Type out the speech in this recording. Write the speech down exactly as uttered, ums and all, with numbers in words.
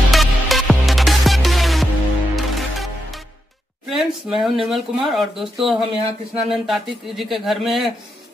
Friends, मैं हूं निर्मल कुमार और दोस्तों हम यहाँ कृष्णानंद ताती जी के घर में।